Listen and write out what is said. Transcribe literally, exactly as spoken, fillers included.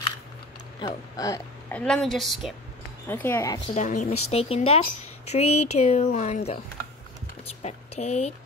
Oh, uh, let me just skip. Okay, I accidentally mistaken that. Three, two, one, go. Let's spectate.